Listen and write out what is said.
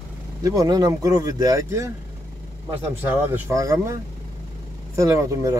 Λοιπόν, ένα μικρό βιντεάκι. Ήμασταν ψαράδες, φάγαμε. Θέλαμε να το μοιραστούμε.